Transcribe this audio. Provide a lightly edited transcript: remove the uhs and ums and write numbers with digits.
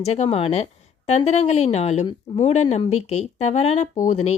வஞ்சகமான தந்திரங்களினாலும் மூட நம்பிக்கை, தவறான போதனை.